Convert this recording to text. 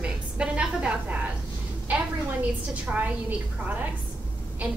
Makes. But enough about that. Everyone needs to try unique products and